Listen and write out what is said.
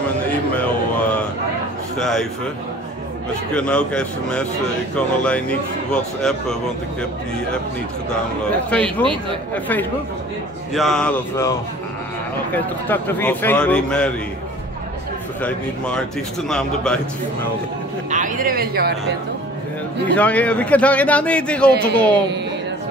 Een e-mail schrijven. Maar ze kunnen ook sms'en. Ik kan alleen niet whatsappen, want ik heb die app niet gedownload. En Facebook? En Facebook? Ja, dat wel. Ah, oké, toch contacten via Als Hardy Facebook. Mary. Vergeet niet mijn artiestennaam erbij te vermelden. Nou, iedereen weet dat je hard bent, toch? Wie kent Harry nou niet in Rotterdam? Nee, dat is